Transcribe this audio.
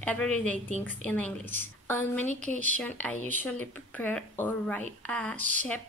Everyday things in English. On many occasions, I usually prepare or write a sheet.